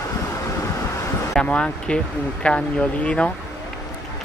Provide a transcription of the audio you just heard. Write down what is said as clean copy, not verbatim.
Abbiamo anche un cagnolino.